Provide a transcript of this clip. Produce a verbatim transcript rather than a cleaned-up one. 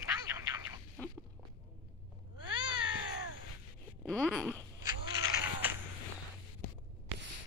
Mm.